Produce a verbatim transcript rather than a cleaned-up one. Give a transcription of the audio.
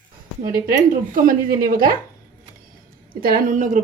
ನೋಡಿ ಫ್ರೆಂಡ್, ರುಬ್ಕೊಂಬಂದಿದ್ದೀನಿ ಇವಾಗ. ಈ ಥರ ನುಣ್ಣಗೆ.